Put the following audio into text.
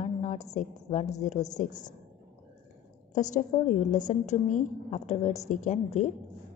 106 106. First of all, you listen to me, afterwards we can read.